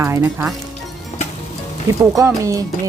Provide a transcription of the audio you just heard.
นะคะ พี่ปูก็มีนี่